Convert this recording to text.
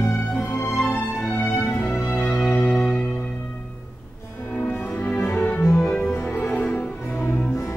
(no speech)